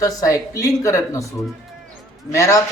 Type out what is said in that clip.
Cycling करत नसून marathon.